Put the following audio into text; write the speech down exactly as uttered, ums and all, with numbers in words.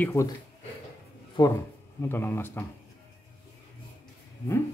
Вот форм. Вот она у нас там.